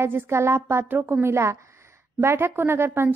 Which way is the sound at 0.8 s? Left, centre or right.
Right.